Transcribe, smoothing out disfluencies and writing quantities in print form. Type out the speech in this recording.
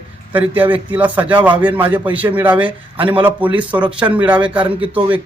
तरी त्या व्यक्तीला सजा व्हावी आणि माझे पैसे मिळावे आणि मला पोलीस संरक्षण मिळावे, कारण की तो व्यक्ती.